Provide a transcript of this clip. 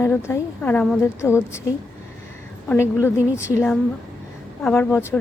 তাই, আর আমাদের তো হচ্ছেই। অনেকগুলো দিনই ছিলাম, আবার বছর।